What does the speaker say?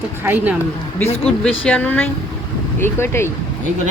তো খাই না আমরা। বিস্কুট বেশি আনো নাই, এই কয়টাই? এইগুলো।